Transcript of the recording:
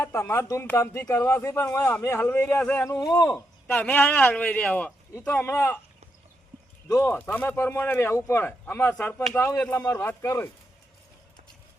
તમારે ધૂમધામથી કરવા છે, પણ ઓય અમે હલવાઈ રહ્યા છે એનું હું? તમે હાલ હલવાઈ રહ્યા હો. એ તો હમણાં જો સમય પ્રમાણે રહેવું પડે. અમાર સરપંચ આવે એટલે અમારે વાત કરી.